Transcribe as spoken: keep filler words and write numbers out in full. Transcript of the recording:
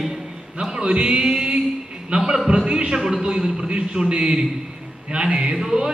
നമ്മൾ ഒരേ നമ്മൾ പ്രതീക്ഷ കൊടുത്തു, ഇവർ പ്രതീക്ഷിച്ചുകൊണ്ടേയിരിക്കും. ഞാൻ ഏതോ.